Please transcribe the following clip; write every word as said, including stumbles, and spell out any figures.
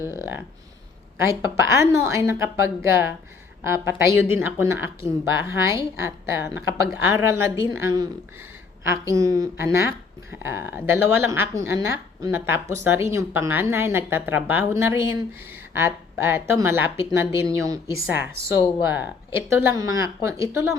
Uh, kahit papaano ay nakapag uh, uh, patayo din ako ng aking bahay at uh, nakapag-aral na din ang aking anak. Uh, dalawa lang aking anak, natapos na rin yung panganay, nagtatrabaho na rin at uh, ito malapit na din yung isa. So uh, ito lang mga ito lang.